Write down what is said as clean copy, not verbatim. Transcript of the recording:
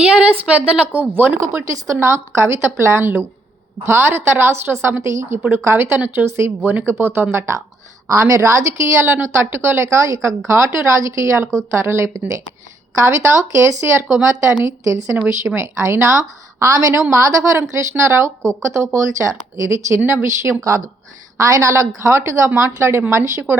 TRS పెద్దలకు వణుకు పుట్టిస్తున్న కవిత ప్లాన్లు. భారత రాష్ట్ర సమితి ఇప్పుడు కవితను చూసి వణికిపోతోందట. ఆమె రాజకీయాలను తట్టుకోలేక ఇక ఘాటు రాజకీయాలకు తెరలేపింది. కవిత కేసీఆర్ కుమార్తె అని తెలిసిన విషయమే. అయినా ఆమెను మాధవరం కృష్ణారావు కుక్కతో పోల్చారు. ఇది చిన్న విషయం కాదు. ఆయన అలా ఘాటుగా మాట్లాడే మనిషి కూడా.